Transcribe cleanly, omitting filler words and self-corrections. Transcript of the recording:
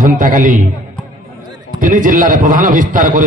ଆସନ୍ତାକାଲି ତିନି ଜିଲ୍ଲାରେ ପ୍ରଧାନ ବିସ୍ତାର କରି।